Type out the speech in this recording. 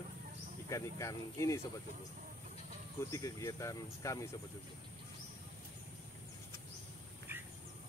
Ikan-ikan ini Sobat Subur. Ikuti kegiatan kami Sobat Subur.